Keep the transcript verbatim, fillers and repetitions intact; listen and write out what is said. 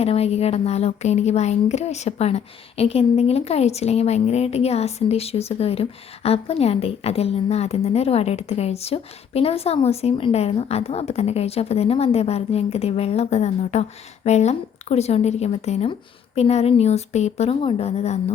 നേരം വൈകി കിടന്നാലൊക്കെ എനിക്ക് ഭയങ്കര വിശപ്പാണ്. എനിക്ക് എന്തെങ്കിലും കഴിച്ചില്ലെങ്കിൽ ഭയങ്കരമായിട്ട് ഗ്യാസിന്റെ ഇഷ്യൂസൊക്കെ വരും. അപ്പോൾ ഞാൻ ദേ അതിൽ നിന്ന് ആദ്യം തന്നെ ഒരു വട എടുത്ത് കഴിച്ചു. പിന്നെ ഒരു സമൂസയും ഉണ്ടായിരുന്നു, അതും അപ്പോൾ തന്നെ കഴിച്ചു. അപ്പോൾ തന്നെ വന്ദേ ഭാരത് ഞങ്ങൾക്ക് ദേ വെള്ളമൊക്കെ തന്നു കേട്ടോ. വെള്ളം കുടിച്ചുകൊണ്ടിരിക്കുമ്പോഴത്തേനും പിന്നെ ഒരു ന്യൂസ് പേപ്പറും കൊണ്ടുവന്ന് തന്നു.